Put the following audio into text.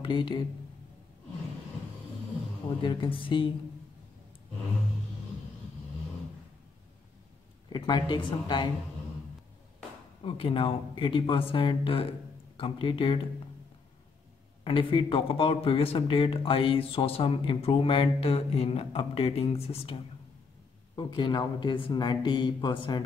Completed. Over there you can see it might take some time. Okay, now 80% completed. And if we talk about previous update, I saw some improvement in updating system. Okay, now it is 90%